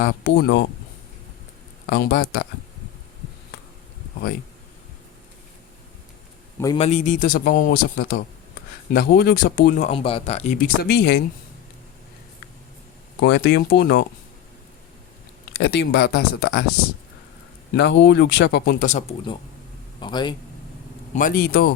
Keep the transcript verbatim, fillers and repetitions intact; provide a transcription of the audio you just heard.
Puno ang bata. Okay? May mali dito sa pangungusap na to. Nahulog sa puno ang bata. Ibig sabihin, kung ito yung puno, ito yung bata sa taas. Nahulog siya papunta sa puno. Okay? Mali to.